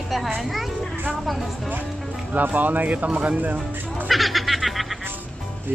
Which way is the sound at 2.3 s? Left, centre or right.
Right.